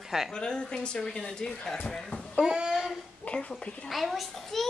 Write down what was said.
Okay. What other things are we going to do, Catherine? Oh, careful, pick it up. I was thinking.